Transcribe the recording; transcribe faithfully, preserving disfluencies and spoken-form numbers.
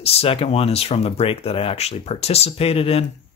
Second one is from the break that I actually participated in.